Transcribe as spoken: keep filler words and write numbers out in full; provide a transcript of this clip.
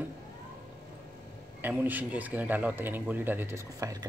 Ammunition जो इसके अंदर डाला होता है, यानी गोली डाली होती है, उसको फायर कर।